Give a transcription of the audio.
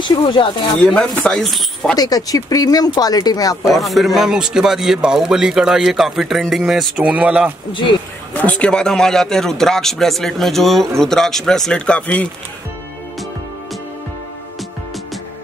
शुरू हो जाते हैं ये मैम साइज एक अच्छी प्रीमियम क्वालिटी में आपको। और फिर मैम उसके बाद ये बाहुबली कड़ा, ये काफी ट्रेंडिंग में स्टोन वाला जी। उसके बाद हम आ जाते हैं रुद्राक्ष ब्रेसलेट में, जो रुद्राक्ष ब्रेसलेट काफी।